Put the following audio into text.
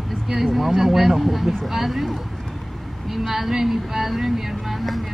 Les quiero decir muchas gracias a mis padres, mi madre, mi padre, mi hermana, mi